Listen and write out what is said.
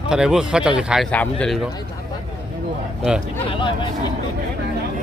ถ้าได้พวกเขาเจ้าจะขายสามจะดีเนาะ เออ